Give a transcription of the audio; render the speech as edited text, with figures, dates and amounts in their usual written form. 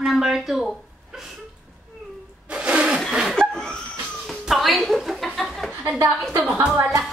Number 2. Ang dami tumawala.